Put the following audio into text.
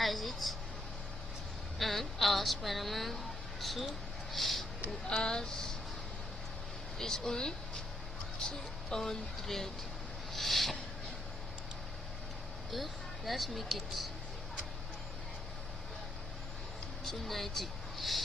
That is it. And our Spider-Man 2 who has his own 200. Okay, let's make it 290.